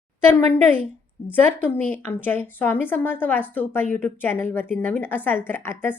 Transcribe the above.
तर मंडळी, जर तुम्ही आमच्या स्वामी समर्थ वास्तू उपाय यूट्यूब चॅनलवरती नवीन असाल तर आता.